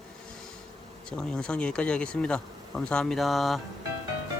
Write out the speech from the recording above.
자, 오늘 영상 여기까지 하겠습니다. 감사합니다.